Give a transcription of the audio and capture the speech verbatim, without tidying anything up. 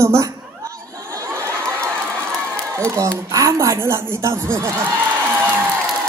Má. Tôi còn tám bài nữa là yên tâm.